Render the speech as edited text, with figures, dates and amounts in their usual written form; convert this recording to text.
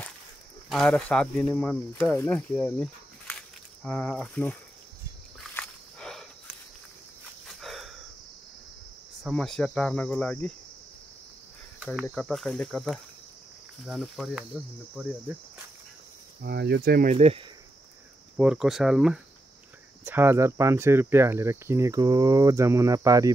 आएर साथ दिने मन हुन्छ होइन, के गर्ने, आफ्नो समस्या टार्नको लागि कहिले कता कहिले कता जानु परिहाल्यो, हिँड्नु परिहाल्यो। यो चाहिँ मैले पोहोरको सालमा 6500 रुपियाँ हालेर किनेको जमुना पारी।